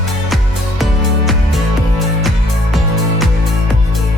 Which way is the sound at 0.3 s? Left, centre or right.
Centre.